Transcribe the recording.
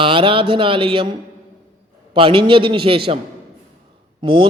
ആരാധനാലയം പണിഞ്ഞതിനു ശേഷം.